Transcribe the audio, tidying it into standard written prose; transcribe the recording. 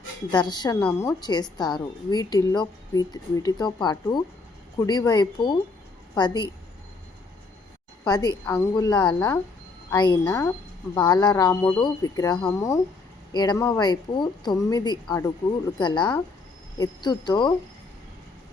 దర్శనము చేస్తారు. వీటితో పాటు కుడివైపు 10 అంగుళాల అయిన బాలరాముడు విగ్రహము, ఎడమవైపు 9 అడుగులు గల ఎత్తుతో.